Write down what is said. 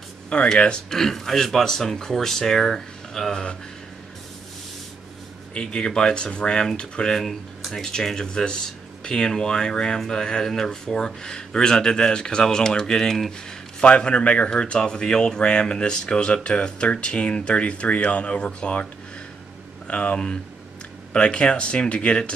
Alright guys, I just bought some Corsair 8 gigabytes of RAM to put in exchange of this PNY RAM that I had in there before. The reason I did that is because I was only getting 500 megahertz off of the old RAM, and this goes up to 1333 on overclocked. But I can't seem to get it to